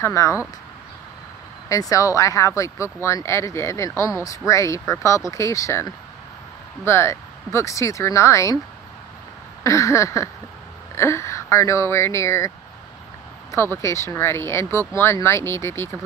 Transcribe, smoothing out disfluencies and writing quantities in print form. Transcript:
Come out. And so I have like book 1 edited and almost ready for publication. But books 2 through 9 are nowhere near publication ready. And book 1 might need to be completely